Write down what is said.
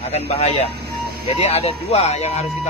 Akan bahaya. Jadi ada dua yang harus kita